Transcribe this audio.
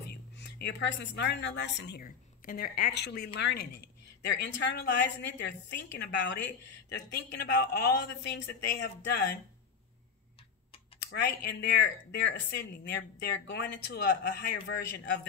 You. Your person's learning a lesson here, and they're actually learning it. They're internalizing it. They're thinking about it. They're thinking about all the things that they have done, right? And they're ascending. They're going into a higher version of